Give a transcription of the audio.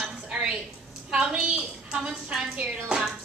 All right. How much time period elapsed?